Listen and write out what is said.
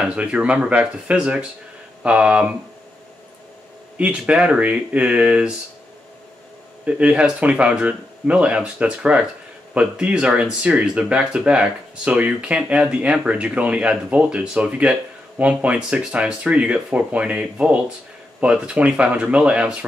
But if you remember back to physics, each battery has 2500 milliamps, that's correct, but these are in series, they're back to back, so you can't add the amperage, you can only add the voltage. So if you get 1.6 times 3, you get 4.8 volts, but the 2500 milliamps